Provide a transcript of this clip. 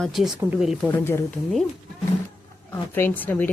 చేసుకుంటూ వెళ్ళిపోవడం జరుగుతుంది. ఫ్రెండ్స్, నా వీడియో.